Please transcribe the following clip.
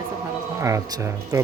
আছে ভালো। আচ্ছা, তো।